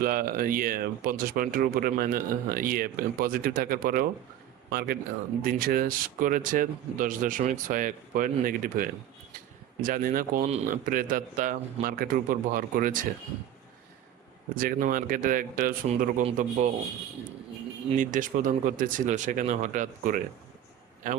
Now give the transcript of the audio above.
50 পয়েন্টের উপরে পজিটিভ থাকার পরেও মার্কেট দিন শেষ করেছে 10.61 পয়েন্ট নেগেটিভ হয়ে। জানি না কোন প্রেতাত্মা মার্কেটের উপর ভর করেছে, যেখানে মার্কেটের একটা সুন্দর গন্তব্য নির্দেশ প্রদান করতেছিল, সেখানে হঠাৎ করে।